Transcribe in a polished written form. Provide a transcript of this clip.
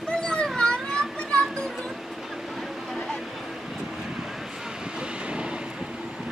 Pernah turun.